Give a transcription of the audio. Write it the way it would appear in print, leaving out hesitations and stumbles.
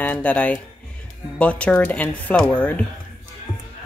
That I buttered and floured.